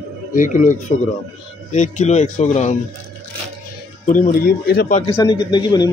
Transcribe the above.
1 kilo 100 ग्राम। 1 kilo 100 ग्राम पूरी मुर्गी। अच्छा, पाकिस्तानी कितने की बनी?